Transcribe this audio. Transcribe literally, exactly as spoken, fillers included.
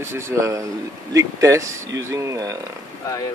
This is a leak test using uh,